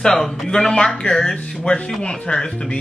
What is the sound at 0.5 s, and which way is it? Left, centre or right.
Speech, left.